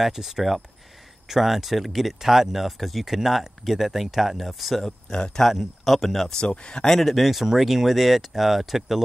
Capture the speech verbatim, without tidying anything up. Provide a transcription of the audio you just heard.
Ratchet strap, trying to get it tight enough, because you could not get that thing tight enough, so uh, tighten up enough. So I ended up doing some rigging with it. Uh, took the